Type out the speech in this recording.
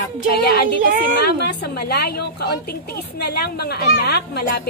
Kaya andito si Mama sa malayo, kaunting tiis na lang mga anak, malapit.